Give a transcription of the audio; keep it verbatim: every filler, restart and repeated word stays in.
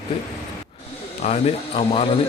ఆయనే ఆ మాలని.